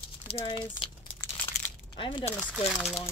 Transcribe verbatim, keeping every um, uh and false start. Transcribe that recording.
You guys, I haven't done a square in a long